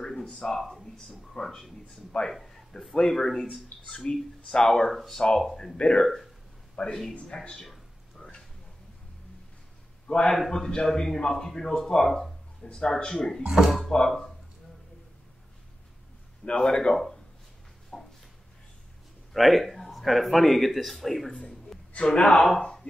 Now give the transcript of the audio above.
Everything's soft. It needs some crunch. It needs some bite. The flavor needs sweet, sour, salt, and bitter, but it needs texture. Go ahead and put the jelly bean in your mouth. Keep your nose plugged and start chewing. Keep your nose plugged. Now let it go. Right? It's kind of funny, you get this flavor thing. So now